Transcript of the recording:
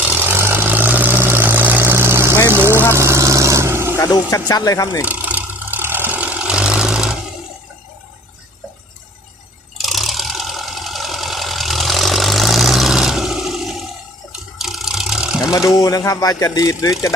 ไม่หมูครับ กระดูกชัดๆเลยครับนี่ เดี๋ยวมาดูนะครับว่าจะดีดหรือจะ